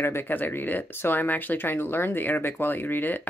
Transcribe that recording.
Arabic as I read it. So I'm actually trying to learn the Arabic while I read it.